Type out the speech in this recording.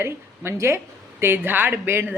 म्हणजे ते झाड बेंड.